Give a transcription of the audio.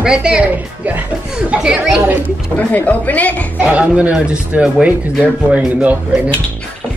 Right there. Okay, can't read. Okay, open it. I'm gonna just wait because they're pouring the milk right now.